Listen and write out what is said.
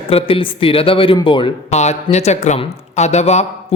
ചക്രത്തിൽ സ്ഥിരത വരുമ്പോൾ ആജ്ഞചക്രം അഥവാ